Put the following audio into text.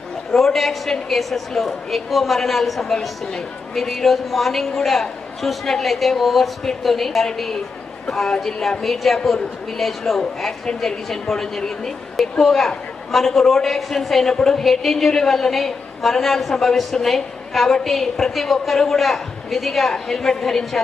Road accident కేసెస్లో ఎక్కువ మరణాలు సంభవిస్తున్నాయి. మీరు ఈరోజు మార్నింగ్ కూడా చూసినట్లయితే ఓవర్ స్పీడ్తోని రెడ్డి జిల్లా మీర్జాపూర్ విలేజ్లో యాక్సిడెంట్ జరిగి చనిపోవడం జరిగింది. ఎక్కువగా మనకు రోడ్ యాక్సిడెంట్స్ అయినప్పుడు హెడ్ ఇంజురీ వల్లనే మరణాలు సంభవిస్తున్నాయి. కాబట్టి ప్రతి ఒక్కరూ కూడా విధిగా హెల్మెట్ ధరించాలి.